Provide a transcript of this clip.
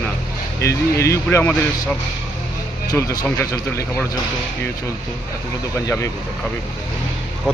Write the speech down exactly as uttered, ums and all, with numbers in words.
না, এরই এরই উপরে আমাদের সব চলতো, সংসার চলতো, লেখাপড়া চলতো, ইয়ে চলতো। এতগুলো দোকান যাবে কোথায়, খাবে কোথায়?